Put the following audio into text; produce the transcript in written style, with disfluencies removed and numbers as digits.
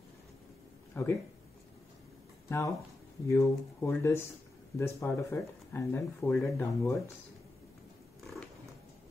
Okay, now you hold this part of it and then fold it downwards.